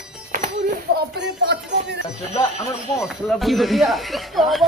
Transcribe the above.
ওরে বাপরে, পাঁচটা মেরে। আমার মশলা বলে দিয়া। বাবা।